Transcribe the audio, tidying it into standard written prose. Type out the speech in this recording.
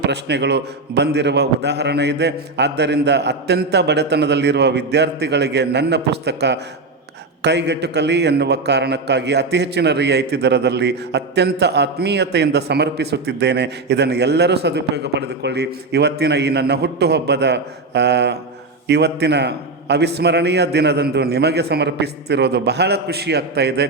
ಪ್ರಶ್ನೆಗಳು ಬಂದಿರುವ ಉದಾಹರಣೆ ಇದೆ. ಆದ್ದರಿಂದ ಅತ್ಯಂತ ಬಡತನದಲ್ಲಿರುವ ವಿದ್ಯಾರ್ಥಿಗಳಿಗೆ ನನ್ನ ಪುಸ್ತಕ ಕೈಗೆಟುಕಲಿ ಎನ್ನುವ ಕಾರಣಕ್ಕಾಗಿ ಅತಿ ಹೆಚ್ಚಿನ ರಿಯಾಯಿತಿ ದರದಲ್ಲಿ ಅತ್ಯಂತ ಆತ್ಮೀಯತೆಯಿಂದ ಸಮರ್ಪಿಸುತ್ತಿದ್ದೇನೆ. ಇದನ್ನು ಎಲ್ಲರೂ ಸದುಪಯೋಗ ಪಡೆದುಕೊಳ್ಳಿ. ಇವತ್ತಿನ ಈ ನನ್ನ ಹುಟ್ಟುಹಬ್ಬದ ಇವತ್ತಿನ ಅವಿಸ್ಮರಣೀಯ ದಿನದಂದು ನಿಮಗೆ ಸಮರ್ಪಿಸುತ್ತಿರೋದು ಬಹಳ ಖುಷಿಯಾಗ್ತಾ ಇದೆ.